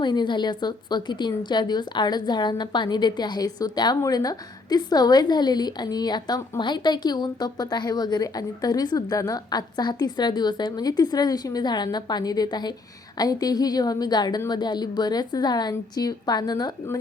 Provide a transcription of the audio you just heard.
महिने झाले असंच की 3-4 दिवस आडच झाडांना पाणी देते आहे. सो त्यामुळे ना ती सवय झालेली आणि आता माहीत आहे की ऊन तपत आहे वगैरे, आणि तरीसुद्धा ना आजचा हा तिसरा दिवस आहे, म्हणजे तिसऱ्या दिवशी मी झाडांना पाणी देत आहे. आणि तेही जेव्हा मी गार्डनमध्ये आली, बऱ्याच झाडांची पानं ना म्हणजे.